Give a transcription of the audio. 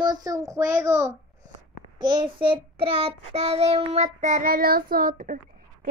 Un juego que se trata de matar a los otros.